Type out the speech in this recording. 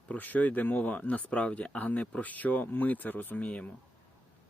Про що йде мова насправді, а не про що ми це розуміємо.